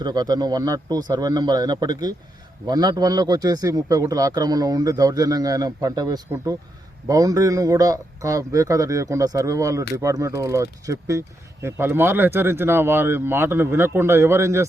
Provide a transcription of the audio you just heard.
అతను 102 survey number అయినప్పటికీ 101లోకి వచ్చేసి 30 గుంటల ఆక్రమణలో ఉండి దౌర్జన్యంగా ఆయన పంట వేసుకుంటూ బౌండరీలను కూడా బేఖాతరు చేయకుండా సర్వే వాళ్ళు డిపార్ట్మెంట్ వాళ్ళు చెప్పి పలుమార్లు హెచ్చరించిన వారి మాటను వినకుండా ఎవరేం చేస్తారు?